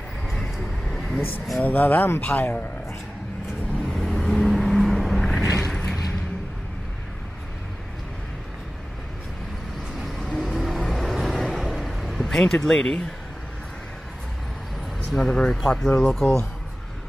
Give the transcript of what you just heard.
Miss the Vampire. The Painted Lady. It's another very popular local